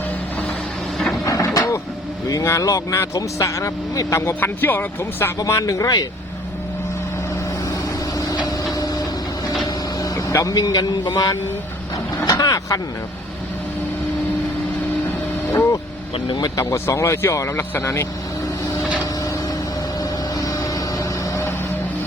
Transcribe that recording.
โอ้ลุยงานลอกนาถมสระนะครับไม่ต่ำกว่า1,000เที่ยวนะครับถมสระประมาณ1 ไร่ ดำวิ่งกันประมาณ5 คันนะครับ โอ้วันหนึ่งไม่ต่ำกว่า200เที่ยวแล้วลักษณะนี้